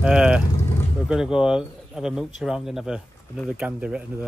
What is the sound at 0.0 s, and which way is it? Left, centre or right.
Speech, centre.